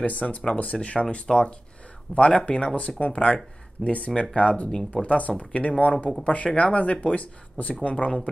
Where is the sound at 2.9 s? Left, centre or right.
Left.